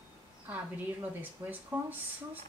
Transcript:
Abrirlo después con sus